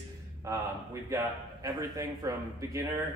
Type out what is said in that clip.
We've got everything from beginner.